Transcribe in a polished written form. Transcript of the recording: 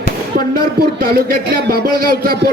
पंढरपूर तालुक्यातल्या बाबळगावचा.